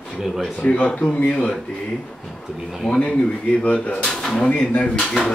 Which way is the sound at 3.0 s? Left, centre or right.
Left.